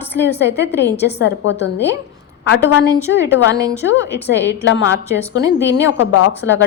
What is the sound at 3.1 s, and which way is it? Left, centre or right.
Speech, left.